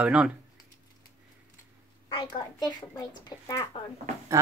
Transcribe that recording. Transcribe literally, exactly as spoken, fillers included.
Going on. I got a different way to put that on.